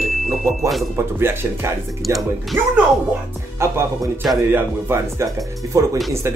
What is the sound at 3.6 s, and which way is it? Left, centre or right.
Speech, right.